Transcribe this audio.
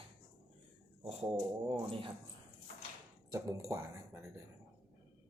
โอ้โห นี่ครับ จากมุมขวานะมาเรื่อยๆ